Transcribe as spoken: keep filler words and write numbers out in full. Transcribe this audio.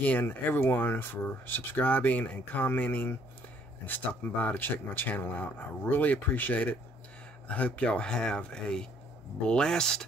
Again, everyone, for subscribing and commenting and stopping by to check my channel out. I really appreciate it. I hope y'all have a blessed